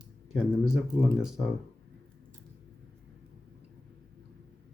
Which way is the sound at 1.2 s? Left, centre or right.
Centre.